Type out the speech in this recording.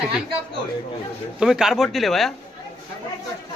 তুমি কার ভোট দিলে ভাইয়া?